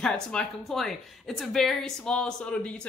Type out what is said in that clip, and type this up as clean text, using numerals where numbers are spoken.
That's my complaint. It's a very small, subtle detail.